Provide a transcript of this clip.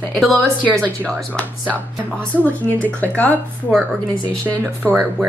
The lowest tier is like $2 a month. So I'm also looking into ClickUp for organization for